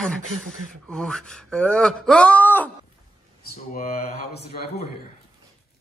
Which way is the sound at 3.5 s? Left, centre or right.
Left.